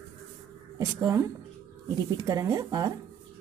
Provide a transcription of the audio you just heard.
इसको हम रिपीट करेंगे और।